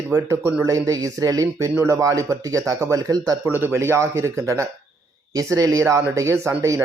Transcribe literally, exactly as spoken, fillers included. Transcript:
வீட்டுக்குள் நுழைந்த இஸ்ரேலின் பெண்ணுளவாளி பற்றிய தகவல்கள் தற்பொழுது வெளியாகியிருக்கின்றன. இஸ்ரேல் ஈரான் இடையே சண்டை.